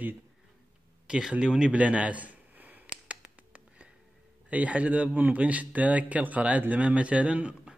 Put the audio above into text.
كيخليوني بلا نعاس. اي حاجة دابا نبغي نشدها هكا، القرعة د الماء مثلا.